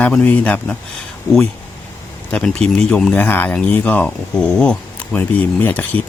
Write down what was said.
เพื่อนพี่นะครับนะอุ้ย แต่เป็นพิมพ์นิยมเนื้อหาอย่างนี้ก็โอ้โห เพื่อนพี่ไม่อยากจะคิด